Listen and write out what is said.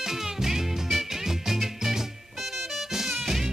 (no speech)